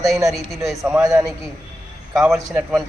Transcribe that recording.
అయిన రీతిలో ఈ సమాజానికి కావలసినటువంటి.